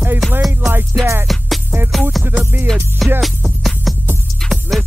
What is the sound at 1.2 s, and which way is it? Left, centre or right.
Music, centre.